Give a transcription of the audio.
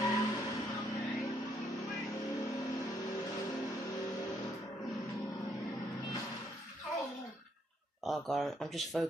Oh god, I'm just focused.